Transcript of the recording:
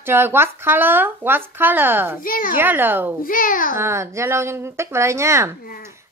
Trời, what color? What color? Yellow. Yellow. Yellow. À, yellow tích vào đây nha. Yeah.